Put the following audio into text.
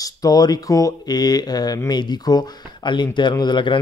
Storico e medico all'interno della grande.